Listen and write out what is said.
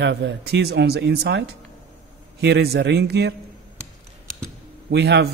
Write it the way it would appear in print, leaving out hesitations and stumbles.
Have teeth on the inside. Here is the ring gear. We have.